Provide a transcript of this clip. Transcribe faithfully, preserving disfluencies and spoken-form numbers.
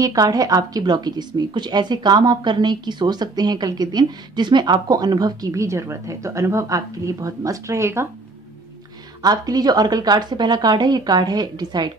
ये कार्ड है आपके ब्लॉकेजेस में कुछ ऐसे काम आप करने की सोच सकते हैं कल के दिन जिसमें आपको अनुभव की भी जरूरत है, तो अनुभव आपके लिए बहुत मस्ट रहेगा। आपके लिए जो ऑरेकल कार्ड से पहला कार्ड है, ये कार्ड है डिसाइड।